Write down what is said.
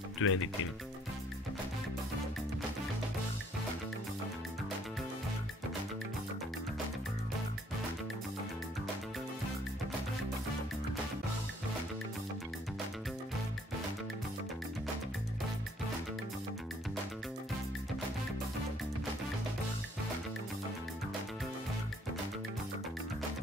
to any team.